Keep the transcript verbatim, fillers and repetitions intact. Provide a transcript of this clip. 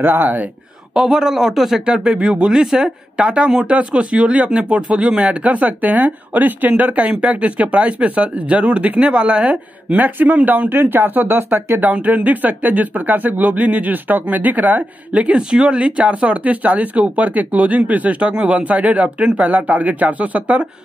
रहा है। Overall auto sector पे व्यू बुलिश है। टाटा मोटर्स को श्योरली अपने पोर्टफोलियो में ऐड कर सकते हैं और इस टेंडर का इंपैक्ट इसके प्राइस पे जरूर दिखने वाला है। Maximum down trend चार सौ दस तक के डाउन ट्रेंड दिख सकते हैं, जिस प्रकार से globally news stock में दिख रहा है, लेकिन श्योरली चार सौ अड़तीस चालीस के ऊपर के क्लोजिंग पे इस स्टॉक में one sided up trend, पहला टारगेट चार सौ सत्तर।